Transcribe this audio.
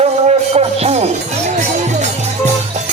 অনুরোধ করছি।